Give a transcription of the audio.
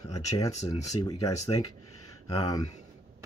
a chance and see what you guys think.